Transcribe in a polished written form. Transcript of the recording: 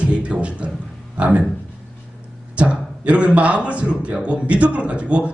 개입해 오셨다는 거예요. 아멘. 자, 여러분의 마음을 새롭게 하고 믿음을 가지고.